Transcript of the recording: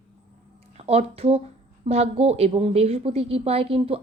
অর্থ, ভাগ্য এবং বৃহস্পতি কৃপায় কিন্তু।